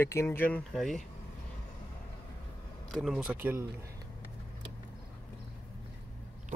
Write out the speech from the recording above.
Check engine ahí. Tenemos aquí el